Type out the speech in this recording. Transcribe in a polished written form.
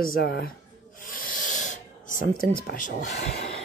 Is something special.